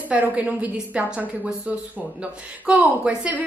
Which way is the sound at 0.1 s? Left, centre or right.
Centre.